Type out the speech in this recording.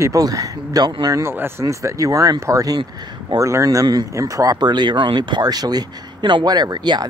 People don't learn the lessons that you are imparting, or learn them improperly or only partially, whatever. Yeah,